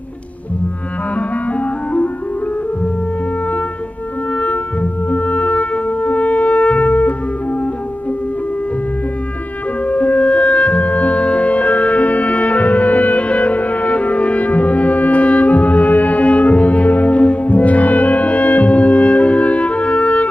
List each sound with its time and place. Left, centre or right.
1.1 s music: left
5.1 s music: left
9.8 s music: left